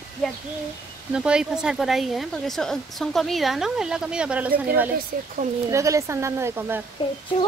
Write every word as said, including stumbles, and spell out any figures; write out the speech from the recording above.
Y aquí... No podéis pasar por ahí, ¿eh? Porque eso son comida, ¿no? Es la comida para los animales. Yo Creo que sí es comida. Creo que le están dando de comer.